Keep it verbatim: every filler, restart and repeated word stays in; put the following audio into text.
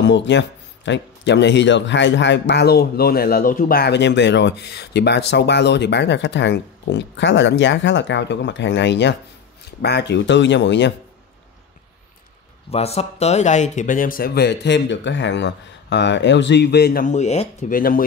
Mượt nha. Đấy, dòng này thì được hai hai ba lô, lô này là lô thứ ba bên em về rồi. Thì ba sau ba lô thì bán ra khách hàng cũng khá là đánh giá khá là cao cho cái mặt hàng này nha. ba triệu tư nha mọi người nha. Và sắp tới đây thì bên em sẽ về thêm được cái hàng uh, lờ giê vê năm mươi S. Thì vê năm mươi.